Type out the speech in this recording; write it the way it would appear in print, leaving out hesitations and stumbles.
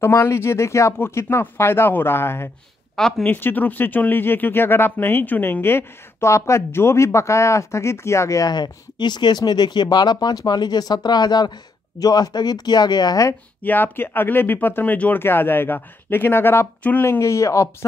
तो मान लीजिए देखिए आपको कितना फ़ायदा हो रहा है। आप निश्चित रूप से चुन लीजिए, क्योंकि अगर आप नहीं चुनेंगे तो आपका जो भी बकाया स्थगित किया गया है, इस केस में देखिए 12/5 मान लीजिए 17,000 जो स्थगित किया गया है ये आपके अगले विपत्र में जोड़ के आ जाएगा। लेकिन अगर आप चुन लेंगे ये ऑप्शन।